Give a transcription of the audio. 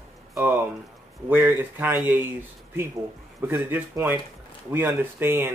Where is Kanye's people? Because at this point, we understand.